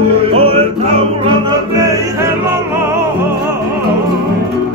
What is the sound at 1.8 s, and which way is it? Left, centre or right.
Music, centre.